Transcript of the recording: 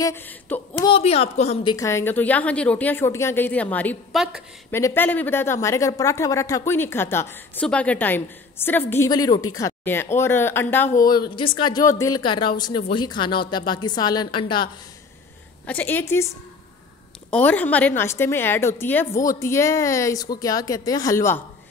तो वो भी आपको हम दिखाएंगे। तो यहाँ जी रोटियां शोटियां गई थी हमारी पक। मैंने पहले भी बताया था हमारे घर पराठा वराठा कोई नहीं खाता सुबह के टाइम, सिर्फ घी वाली रोटी खाते हैं और अंडा हो, जिसका जो दिल कर रहा हो उसने वही खाना होता है, बाकी सालन अंडा। अच्छा, एक चीज़ और हमारे नाश्ते में ऐड होती है, वो होती है इसको क्या कहते हैं, हलवा।